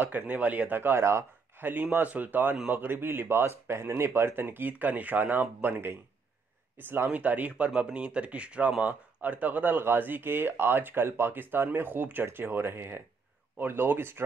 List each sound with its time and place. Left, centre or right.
0.1 s speech: right
1.6 s speech: right